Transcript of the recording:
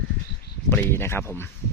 ปลีนะครับผม